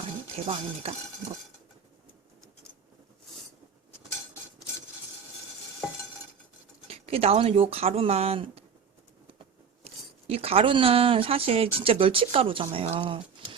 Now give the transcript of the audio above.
아니, 대박 아닙니까? 이거. 나오는 요 가루만, 이 가루는 사실 진짜 멸치가루잖아요.